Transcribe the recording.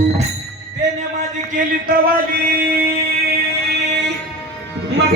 त्याने माझी केली तवाली. मग.